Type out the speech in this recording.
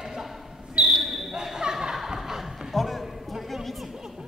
あれ、竹上いつ？